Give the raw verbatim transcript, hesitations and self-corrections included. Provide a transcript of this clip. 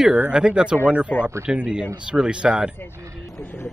Here, I think that's a wonderful opportunity, and it's really sad.